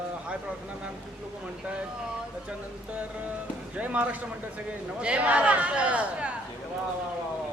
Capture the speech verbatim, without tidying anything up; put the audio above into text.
हाय प्रार्थना मॅम, खूप लोक म्हणतायत. त्याच्यानंतर अ, जय महाराष्ट्र म्हणतात सगळे. जय नमस्कार. महाराष्ट्र. वा वा वा वा.